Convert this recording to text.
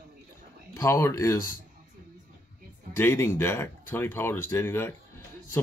Pollard is dating Dak. Tony Pollard is dating Dak. Some